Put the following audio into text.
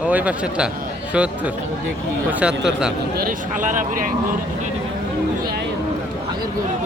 ওই পাশেরটা 70, 75 দাম। শালারা।